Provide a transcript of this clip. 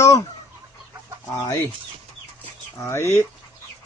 Ahí. Ahí.